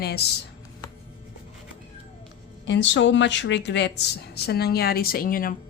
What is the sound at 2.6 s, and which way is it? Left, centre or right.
Speech, left.